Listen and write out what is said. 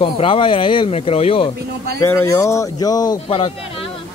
Compraba era Elmer, creo yo. Pero yo para...